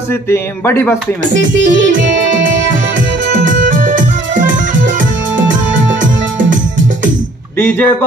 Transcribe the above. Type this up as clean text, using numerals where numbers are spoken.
Team बड़ी बस्ती में। DJ.